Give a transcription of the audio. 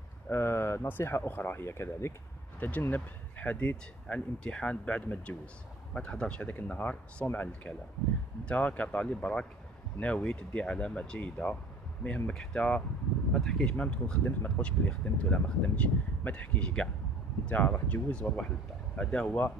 نصيحة أخرى هي كذلك تجنب الحديث عن الامتحان بعد ما تجوز، ما تهضرش هذاك النهار، صوم عن الكلام. انت كطالب راك ناوي تدي علامة جيدة، ما يهمك حتى ما تحكيش، ما تكون خدمت ما تقولش بلي خدمت ولا ما خدمتش، ما تحكيش كاع، انت راح تجوز وروح للدار. هذا هو.